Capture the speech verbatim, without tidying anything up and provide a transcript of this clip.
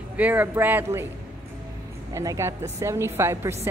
Vera Bradley. And I got the seventy-five percent.